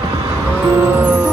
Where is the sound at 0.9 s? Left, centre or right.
Centre.